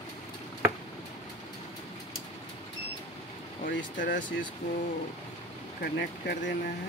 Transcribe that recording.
और इस तरह से इसको कनेक्ट कर देना है।